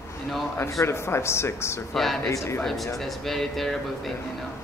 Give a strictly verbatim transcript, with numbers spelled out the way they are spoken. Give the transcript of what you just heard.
You know. I've heard of five six or five eight Yeah, that's a five six. even, yeah. That's very terrible thing, you know.